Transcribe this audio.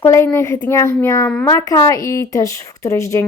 Kolejnych dniach miałam maka i też w któryś dzień.